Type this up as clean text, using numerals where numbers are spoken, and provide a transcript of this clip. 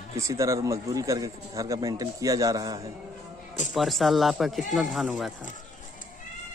किसी तरह मजदूरी करके घर का मेंटेन किया जा रहा है। तो पर साल आपका कितना धान हुआ था?